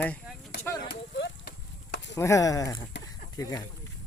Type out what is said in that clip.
ทีมงาน